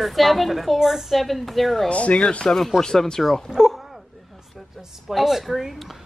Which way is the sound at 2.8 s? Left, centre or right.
Centre.